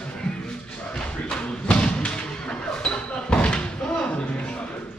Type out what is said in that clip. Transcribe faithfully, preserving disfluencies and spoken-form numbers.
Three.